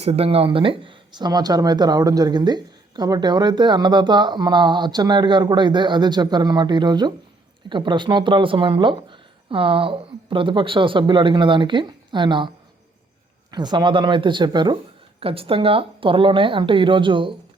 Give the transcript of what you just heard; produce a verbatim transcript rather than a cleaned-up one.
సిద్ధంగా ఉందని సమాచారం అయితే రావడం జరిగింది. కాబట్టి ఎవరైతే అన్నదాత మన అచ్చెన్నాయుడు గారు కూడా ఇదే అదే చెప్పారనమాట ఈరోజు. ఇక ప్రశ్నోత్తరాల సమయంలో ప్రతిపక్ష సభ్యులు అడిగిన దానికి ఆయన సమాధానం అయితే చెప్పారు. ఖచ్చితంగా త్వరలోనే, అంటే ఈరోజు.